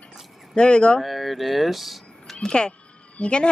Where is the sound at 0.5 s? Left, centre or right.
Left.